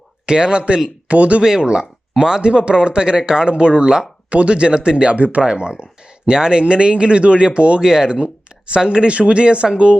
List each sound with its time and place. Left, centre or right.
0.3 s speech: right
1.0 s speech: right
1.4 s speech: centre
5.1 s speech: right
5.5 s speech: right
7.8 s speech: centre